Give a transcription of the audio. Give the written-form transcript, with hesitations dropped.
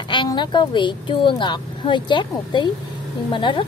Ăn nó có vị chua ngọt, hơi chát một tí, nhưng mà nó rất